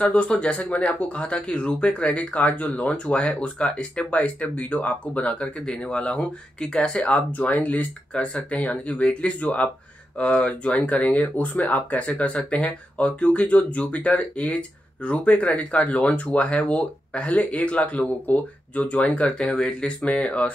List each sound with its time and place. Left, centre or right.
0.0 s speech: left
7.1 s speech: left